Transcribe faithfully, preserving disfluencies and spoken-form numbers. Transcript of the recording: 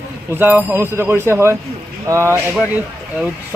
পূজা অনুষ্ঠিত কৰিছে। হয়, এগৰাকী।